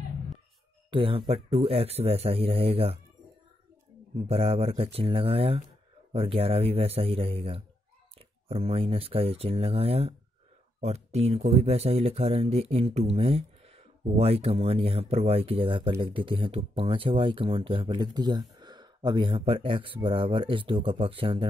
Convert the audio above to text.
तो यहाँ पर 2x वैसा ही रहेगा, बराबर का चिन्ह लगाया और 11 भी वैसा ही रहेगा और माइनस का ये चिन्ह लगाया और 3 को भी वैसा ही लिखा रहने दे, इंटू में y का मान यहाँ पर y की जगह पर लिख देते हैं, तो 5 है y का मान तो यहाँ पर लिख दिया। अब यहाँ पर x बराबर इस 2 का पक्षांतरण।